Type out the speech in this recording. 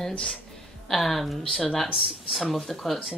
So that's some of the quotes.